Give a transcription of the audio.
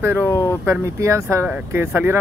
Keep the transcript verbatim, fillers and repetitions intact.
Pero permitían que salieran.